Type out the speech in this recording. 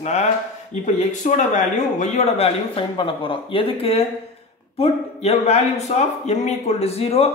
இப்போ எக்ஸோட வேல்யூ ஒய்யோட வேல்யூ ஃபைண்ட் பண்ண போகிறோம். எதுக்கு? Put values of m equal to 0.